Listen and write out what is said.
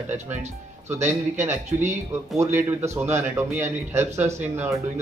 Attachments. So then we can actually correlate with the sonoanatomy, and it helps us in doing